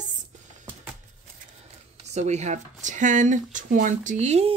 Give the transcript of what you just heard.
So we have 10, 20.